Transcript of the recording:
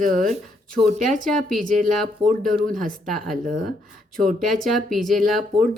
जर छोट्याच्या पीजेला पोट धरून हसता आलं, छोट्याच्या पीजेला पोट.